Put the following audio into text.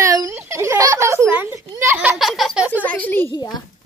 No. Friend. No. Tickle spot is actually here.